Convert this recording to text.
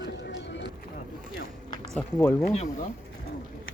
Так, Volvo.